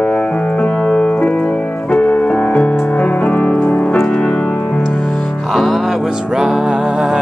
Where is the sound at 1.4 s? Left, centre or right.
Left.